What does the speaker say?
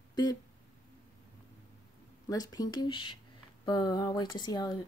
Bit less pinkish, but I'll wait to see how